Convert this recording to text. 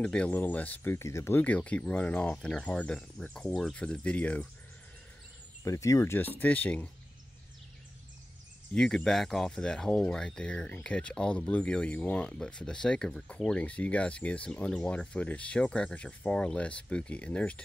To be a little less spooky. The bluegill keep running off and they're hard to record for the video. But if you were just fishing, you could back off of that hole right there and catch all the bluegill you want. But for the sake of recording, so you guys can get some underwater footage, shellcrackers are far less spooky, and there's